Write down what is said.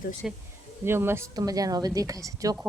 છે. જો મસ્ત મજાનો હવે દેખાય છે ચોખ્ખો.